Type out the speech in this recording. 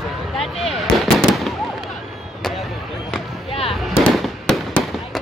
That's it. Yeah.